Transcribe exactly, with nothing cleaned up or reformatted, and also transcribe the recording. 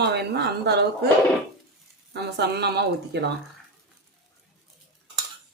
வேணுமோ அந்த அளவுக்கு நம்ம சன்னமாக ஊற்றிக்கலாம்.